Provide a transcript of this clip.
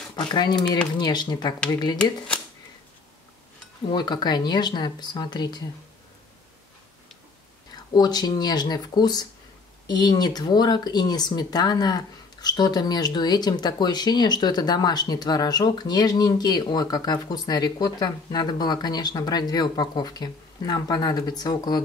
По крайней мере, внешне так выглядит. Ой, какая нежная, посмотрите. Очень нежный вкус. И не творог, и не сметана. Что-то между этим. Такое ощущение, что это домашний творожок, нежненький. Ой, какая вкусная рикотта. Надо было, конечно, брать две упаковки. Нам понадобится около